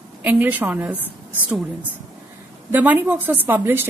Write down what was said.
English Honors students. The Money Box was published